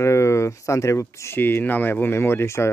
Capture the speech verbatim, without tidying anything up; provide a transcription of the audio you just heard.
S-a întrerupt și n-am mai avut memorie și.